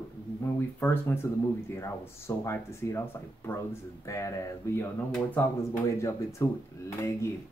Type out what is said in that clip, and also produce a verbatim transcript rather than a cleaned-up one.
When we first went to the movie theater, I was so hyped to see it. I was like, bro, this is badass. But yo, no more talk. Let's go ahead and jump into it. Leg it.